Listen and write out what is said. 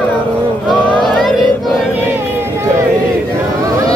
हार बने।